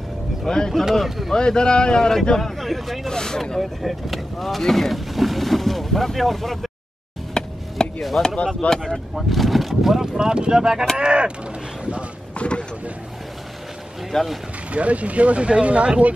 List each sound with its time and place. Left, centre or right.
0.5 s speech: centre
0.9 s speech: centre
1.3 s speech: centre
3.1 s speech: centre
7.3 s a sound: centre
8.2 s speech: centre
8.9 s speech: centre
10.1 s speech: centre
12.4 s a sound: left
14.1 s speech: centre
14.7 s speech: right